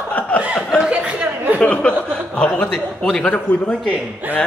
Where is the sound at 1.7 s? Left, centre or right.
Centre.